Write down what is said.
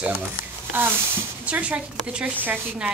Emma. The church recognized.